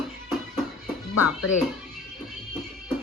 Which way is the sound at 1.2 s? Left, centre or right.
Left.